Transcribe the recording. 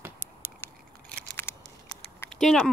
Do not.